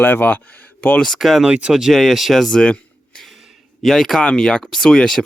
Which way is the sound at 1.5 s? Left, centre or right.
Right.